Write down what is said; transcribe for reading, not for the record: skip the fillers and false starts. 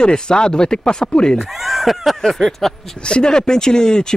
Interessado vai ter que passar por ele. É verdade. Se de repente ele